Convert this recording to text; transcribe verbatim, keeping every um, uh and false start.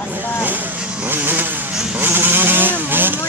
Damn,